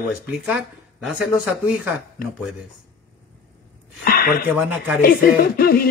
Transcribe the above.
Voy a explicar. Dáselos a tu hija. No puedes. Porque van a carecer.